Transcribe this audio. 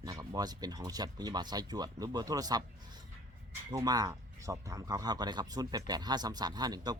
นะครับ บ่ว่าสิเป็นห้องแชทผู้ใหญ่บ้านสายจวด หรือเบอร์โทรศัพท์ โทรมาสอบถามข่าวๆ ก็ได้ครับ 0885335199